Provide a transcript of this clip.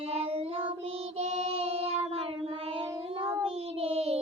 নবী রে, আমার মায়ার নবী রে।